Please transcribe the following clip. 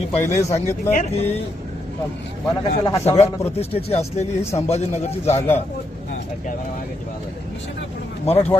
मी पहिलेही सांगितलं की सगळ्यात प्रतिष्ठेची असलेली ही संभाजीनगरची जागा मराठवाडा.